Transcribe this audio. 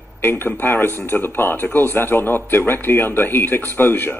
In comparison to the particles that are not directly under heat exposure.